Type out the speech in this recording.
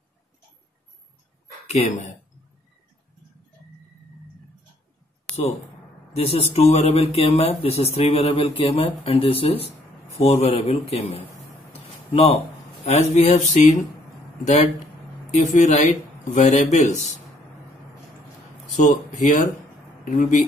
K-map. So this is 2 variable K-map, this is 3 variable K-map, and this is 4 variable K-map. Now, as we have seen that if we write variables, so here it will be